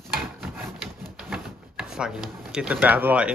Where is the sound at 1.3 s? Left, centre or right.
Centre.